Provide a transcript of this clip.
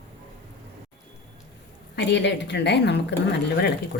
അരിയെല്ലാം ഇട്ടിട്ടുണ്ടെങ്കിൽ നമുക്കൊന്ന് നല്ലപോലെ ഇളക്കി കൊടുക്കാം.